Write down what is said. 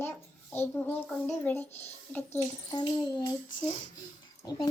എന്നെ കൊണ്ട് ഇവിടെ ഇടയ്ക്ക് എടുക്കാമെന്ന് വിചാരിച്ച് ഇവൻ.